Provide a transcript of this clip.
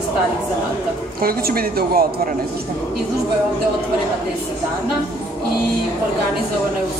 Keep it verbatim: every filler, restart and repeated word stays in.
Starih zanata. Koliko će biti dugo otvorena izložba? Izložba je ovde otvorena deset dana i organizovana je u